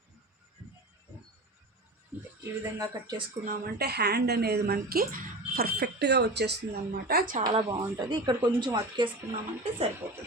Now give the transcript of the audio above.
ఈ విధంగా కట్ చేసుకున్నామంటే హ్యాండ్ అనేది మనకి పర్ఫెక్ట్గా వచ్చేస్తుంది అనమాట. చాలా బాగుంటుంది. ఇక్కడ కొంచెం అతికేసుకున్నామంటే సరిపోతుంది.